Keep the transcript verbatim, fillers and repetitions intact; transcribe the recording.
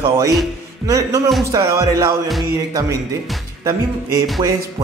Ahí. No, no me gusta grabar el audio a mí directamente. También eh, puedes poner